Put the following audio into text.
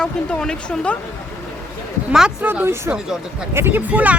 কিন্তু অনেক সুন্দর, মাত্র 200। এটা কি ফুল?